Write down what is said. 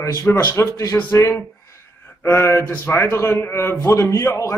Ich will was Schriftliches sehen. Des Weiteren wurde mir auch